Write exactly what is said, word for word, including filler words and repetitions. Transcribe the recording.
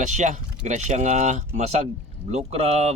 Grasya, grasya nga masag, blue crab.